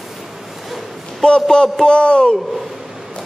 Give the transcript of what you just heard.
Po po po!